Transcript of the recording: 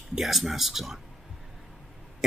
Gas masks on.